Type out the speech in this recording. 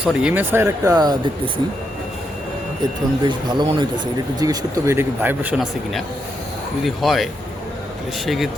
Sorry, MSI এর একটা দেখতেছি হেডফোন, বেশ ভালো মনে হইতেছে। এটা একটু জিজ্ঞেস করতে হবে এটা কি ভাইব্রেশন আছে কিনা। যদি হয় তাহলে সেক্ষেত্রে।